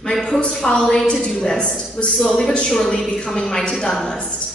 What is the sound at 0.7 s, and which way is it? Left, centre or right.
Speech, left.